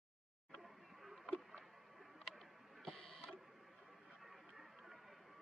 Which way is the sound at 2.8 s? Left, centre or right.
Centre.